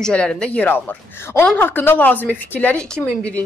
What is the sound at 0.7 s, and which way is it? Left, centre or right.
Speech, left.